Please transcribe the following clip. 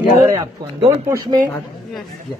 Don't push me.